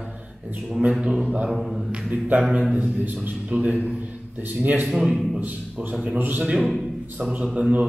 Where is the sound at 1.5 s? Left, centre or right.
Centre.